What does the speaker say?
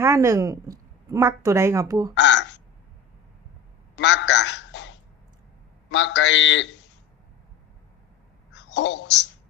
51 มักตัวใดคะปู่ มักอะ มักไอ้